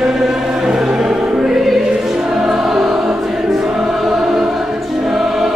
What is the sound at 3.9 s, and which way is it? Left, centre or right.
Choir, centre.